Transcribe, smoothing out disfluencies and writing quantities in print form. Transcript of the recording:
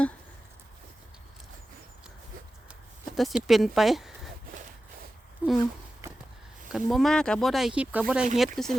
แต่สิเป็นไป กันบ่มาก็บ่ได้คลิปก็บ่ได้เฮ็ดคือสิ